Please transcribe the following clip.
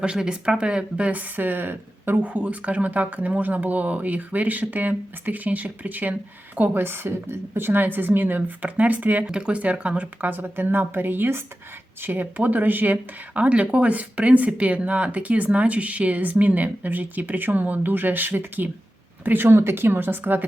Важливі справи без руху, скажімо так, не можна було їх вирішити з тих чи інших причин. В когось починаються зміни в партнерстві, для когось цей аркан може показувати на переїзд чи подорожі, а для когось, в принципі, на такі значущі зміни в житті, причому дуже швидкі. Причому такі, можна сказати,